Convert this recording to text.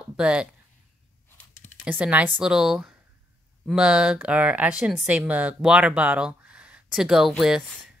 But it's a nice little mug, or I shouldn't say mug, water bottle to go with